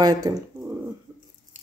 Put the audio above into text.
Байты.